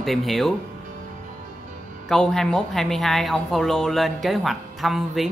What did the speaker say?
Tìm hiểu. Câu 21-22, ông Phaolô lên kế hoạch thăm viếng.